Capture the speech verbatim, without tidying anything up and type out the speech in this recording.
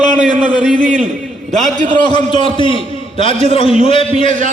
എന്ന രീതിയിൽ രാജ്യദ്രോഹം ചോർത്തി, രാജ്യദ്രോഹം U A P A.